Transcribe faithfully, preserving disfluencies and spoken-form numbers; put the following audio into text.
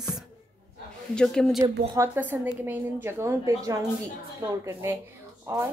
जो कि मुझे बहुत पसंद है कि मैं इन इन जगहों पे जाऊंगी एक्सप्लोर करने। और।